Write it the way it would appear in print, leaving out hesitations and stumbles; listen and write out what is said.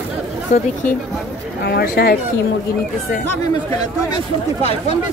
তো দেখি আমার সাহেব কি মুরগি নিতেছে।